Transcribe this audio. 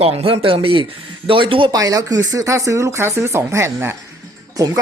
ล่องเพิ่มเติมไปอีก โดยทั่วไปแล้วคือซื้อถ้าซื้อลูกค้าซื้อ 2 แผ่นน่ะ ผมก็